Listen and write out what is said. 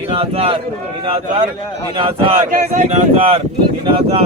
3000, 3000, 3000, 3000, 3000।